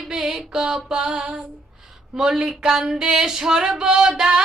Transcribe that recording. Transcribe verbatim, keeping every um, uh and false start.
কপাল। মল্লিক কান্দে সর্বদা।